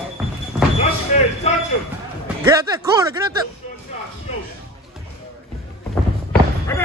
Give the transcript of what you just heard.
Touch him, touch him. Get out that corner, get out that.